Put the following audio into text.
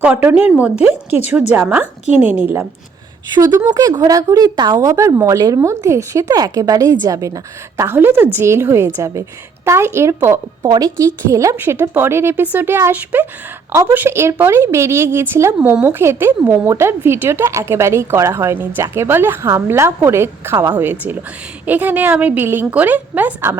কটনের মধ্যে কিছু জামা কিনে নিলাম। শুধু মুখে ঘোরাঘুরি, তাও আবার মলের মধ্যে, সে তো একেবারেই যাবে না, তাহলে তো জেল হয়ে যাবে। তাই এর পরে কি খেলাম সেটা পরের এপিসোডে আসবে। অবশ্য এরপরেই বেরিয়ে গিয়েছিলাম মোমো খেতে। মোমোটার ভিডিওটা একেবারেই করা হয়নি, যাকে বলে হামলা করে খাওয়া হয়েছিল। এখানে আমি বিলিং করে ব্যাস আমার।